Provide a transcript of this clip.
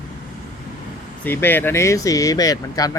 สีเบจอันนี้สีเบจเหมือนกันนะ